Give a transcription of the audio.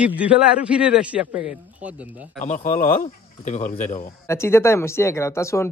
Gift দি পেলাই আৰু fire ৰাখছি এক পেকেট। আমাৰ খোৱা হ'ল, এতিয়া আমি ঘৰত যাই থাকোঁ। ৰাতিতে টাইম হৈছে 11টা।